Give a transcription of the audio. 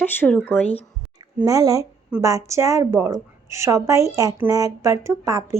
শুরু করি। মেলায় বাচ্চা আর বড় সবাই এক না একবার তো পাপড়ি।